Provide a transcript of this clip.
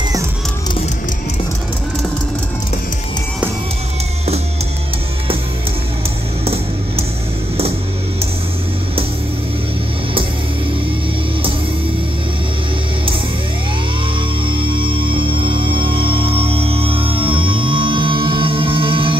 (no speech)